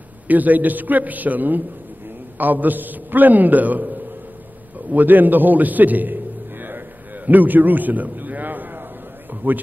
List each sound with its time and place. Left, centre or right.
0.3 s a man's voice: right
7.2 s a sound: right
9.3 s a man's voice: right